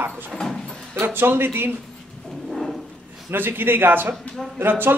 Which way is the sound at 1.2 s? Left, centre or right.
Right.